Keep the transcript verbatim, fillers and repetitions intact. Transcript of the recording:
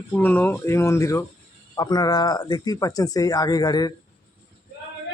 পুরনো এই মন্দিরও আপনারা দেখতেই পাচ্ছেন সেই আগেকারের।